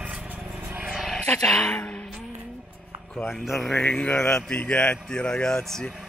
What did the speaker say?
Quando vengo da Pighetti, ragazzi.